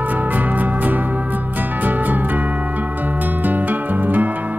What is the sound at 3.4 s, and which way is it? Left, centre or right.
Music, right.